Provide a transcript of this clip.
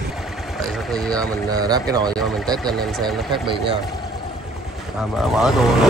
Vậy sau khi mình ráp cái nồi vô mình test cho anh em xem nó khác biệt nha. Mở tua.